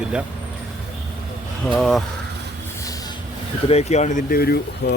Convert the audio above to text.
ഇല്ല. ഇത്രയൊക്കെയാണ് ഇതിന്റെ ഒരു.